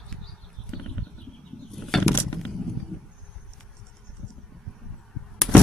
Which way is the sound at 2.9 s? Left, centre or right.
Centre.